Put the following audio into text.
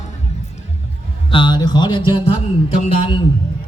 เดี๋ยวขอเรียนเชิญท่านกำนัน